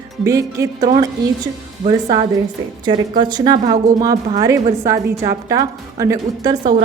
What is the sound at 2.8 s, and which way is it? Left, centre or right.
A woman's voice, centre.